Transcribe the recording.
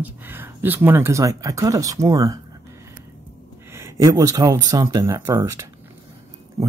I'm just wondering, because I could have swore it was called something at first.